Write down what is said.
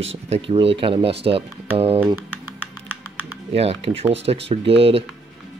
I think you really kind of messed up. Yeah, control sticks are good.